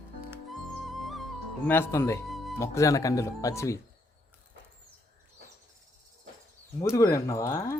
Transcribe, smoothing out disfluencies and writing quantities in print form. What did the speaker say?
ఉమ్మేస్తుంది మొక్కజొన్న కండలు పచ్చివి. మూతి కూడా తింటున్నావా?